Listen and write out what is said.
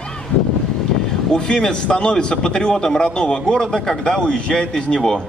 Уфимец становится патриотом родного города, когда уезжает из него.